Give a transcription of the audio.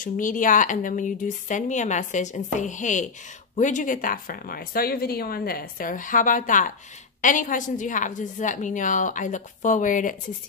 Media. And then when you do, send me a message and say, hey, where'd you get that from? Or I saw your video on this, or how about that? Any questions you have, just let me know. I look forward to